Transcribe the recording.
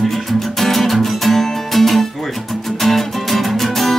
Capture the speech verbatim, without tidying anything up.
Ой.